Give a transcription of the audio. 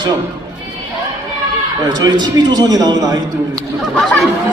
네, 저희 TV조선이 나온 아이돌.